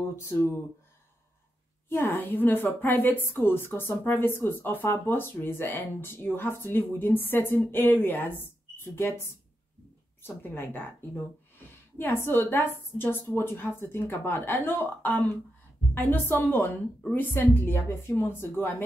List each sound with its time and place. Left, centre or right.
0.1 s a woman's voice: left
1.9 s a woman's voice: left